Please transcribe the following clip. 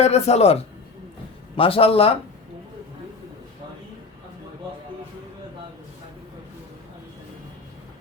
সালোয়ার, মাশাআল্লাহ।